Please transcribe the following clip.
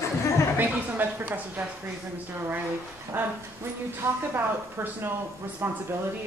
Thank you so much, Professor Jeffries and Mr. O'Reilly. When you talk about personal responsibility,